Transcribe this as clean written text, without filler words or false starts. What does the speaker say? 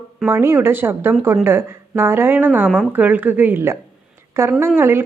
മണിയുടെ ശബ്ദം കൊണ്ട് നാരായണനാമം കേൾക്കുകയില്ല. കർണങ്ങളിൽ.